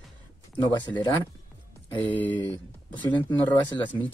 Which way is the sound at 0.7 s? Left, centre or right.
Centre.